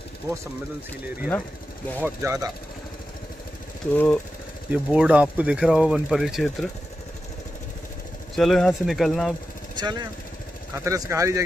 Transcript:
बहुत संवेदनशील एरिया है, बहुत ज़्यादा। तो ये बोर्ड आपको दिख रहा हो वन परिक्षेत्र। चलो यहाँ से निकलना अब। चले, खतरे से खाली जगह।